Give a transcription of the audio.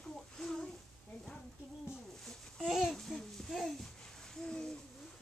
Then I'm giving you.